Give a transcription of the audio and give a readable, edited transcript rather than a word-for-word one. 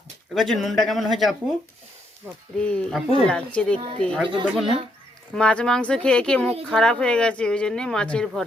ঠিক আছে, নুনটা কেমন হয়েছে আপু? বাপরে, আপু? লাগছে দেখতে। আর একটু দেবো নুন? মাছ মাংস খেয়ে খেয়ে মুখ খারাপ হয়ে গেছে, ওই জন্য মাছের।